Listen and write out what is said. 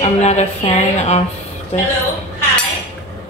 I'm not a fan of this. Hello, hi.